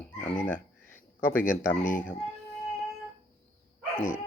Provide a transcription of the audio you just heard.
อันนี้นะ ก็เป็นเงินตามนี้ครับ นี่